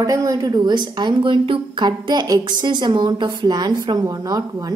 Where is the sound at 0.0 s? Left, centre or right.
Right.